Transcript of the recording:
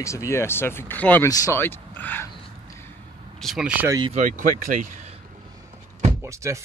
Of the year. So if we climb inside, I just want to show you very quickly what's different.